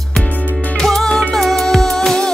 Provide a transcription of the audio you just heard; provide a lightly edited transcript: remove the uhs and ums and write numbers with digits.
Woman.